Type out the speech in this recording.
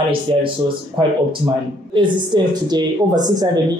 Manage their resource quite optimally. As it stands today, over 600